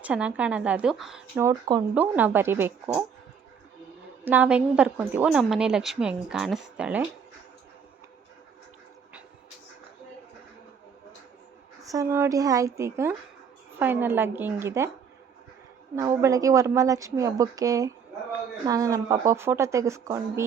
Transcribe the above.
ಚೆನ್ನಾಗಿ ಕಾಣಲ್ಲ ಅದು. ನೋಡಿಕೊಂಡು ನಾವು ಬರಿಬೇಕು. ನಾವು ಹೆಂಗೆ ಬರ್ಕೊತೀವೋ ನಮ್ಮ ಮನೆ ಲಕ್ಷ್ಮಿ ಹಂಗೆ ಕಾಣಿಸ್ತಾಳೆ. ಸೊ ನೋಡಿ, ಆಯ್ತು ಈಗ ಫೈನಲ್ ಆಗಿ ಹಿಂಗಿದೆ. ನಾವು ಬೆಳಗ್ಗೆ ವರಮಹಾಲಕ್ಷ್ಮಿ ಹಬ್ಬಕ್ಕೆ ನಾನು ನಮ್ಮ ಪಾಪ ಫೋಟೋ ತೆಗೆಸ್ಕೊಂಡ್ವಿ.